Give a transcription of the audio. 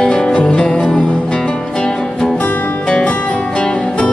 Belum.